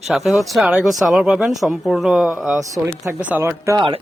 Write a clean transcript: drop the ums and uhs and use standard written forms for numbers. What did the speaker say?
সাথে হচ্ছে 2.5 গজ সালোয়ার পাবেন, সম্পূর্ণ সলিড থাকবে সালোয়ারটা। আর